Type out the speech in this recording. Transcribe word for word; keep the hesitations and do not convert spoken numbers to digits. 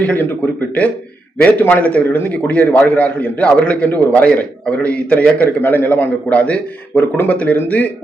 என்று குறிப்பிட்டு வேற்று மாநிலத்தவர்களிருந்து இங்கே குடியேறி வாழ்கிறார்கள் என்று அவர்களுக்கென்று ஒரு வரையறை, அவர்களை இத்தனை ஏக்கருக்கு மேலே நிலம் வாங்கக்கூடாது, ஒரு குடும்பத்திலிருந்து.